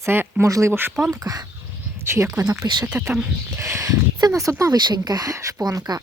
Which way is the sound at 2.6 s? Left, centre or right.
Right.